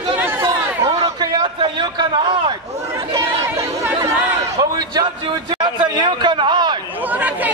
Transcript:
Uhuru Kenyatta, you can hide. But we judge you, Kenyatta, you can hide.